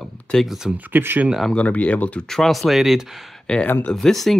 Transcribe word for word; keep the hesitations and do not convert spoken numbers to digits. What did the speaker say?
take the transcription. I'm gonna be able to translate it. And this thing